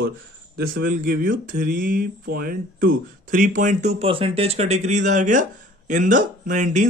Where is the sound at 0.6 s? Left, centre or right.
Right.